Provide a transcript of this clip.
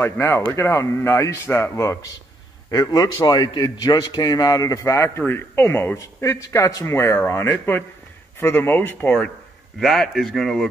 Like now, look at how nice that looks. It looks like it just came out of the factory, almost. It's got some wear on it, but for the most part, that is going to look